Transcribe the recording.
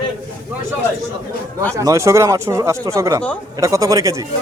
900 গ্রাম, 800 গ্রাম। এটা কত করে কেজি?